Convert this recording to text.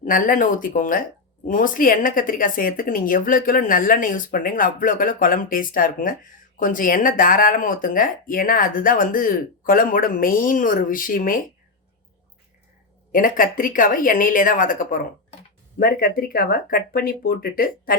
நல்லெண்ணெய் ஊற்றிக்கோங்க. மோஸ்ட்லி எண்ணெய் கத்திரிக்காய் செய்யறதுக்கு நீங்கள் எவ்வளோக்கு எவ்வளோ நல்லெண்ணெய் யூஸ் பண்ணுறீங்களோ அவ்வளோக்கு எவ்வளோ குழம்பு டேஸ்ட்டாக இருக்குங்க. கொஞ்சம் எண்ணெய் தாராளமாக ஊற்றுங்க. ஏன்னா அதுதான் வந்து குழம்போட மெயின் ஒரு விஷயமே. ஏன்னா கத்திரிக்காவை எண்ணெயிலே தான் வதக்க போகிறோம். இது மாதிரி கத்திரிக்காவை கட் பண்ணி போட்டுட்டு.